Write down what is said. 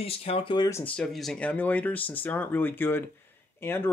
These calculators instead of using emulators, since there aren't really good Android.